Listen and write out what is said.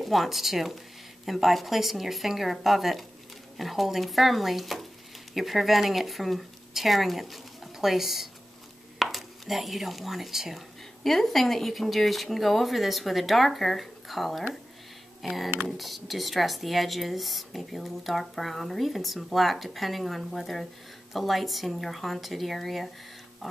Wants to. And by placing your finger above it and holding firmly, you're preventing it from tearing it a place that you don't want it to. The other thing that you can do is you can go over this with a darker color and distress the edges, maybe a little dark brown or even some black, depending on whether the lights in your haunted area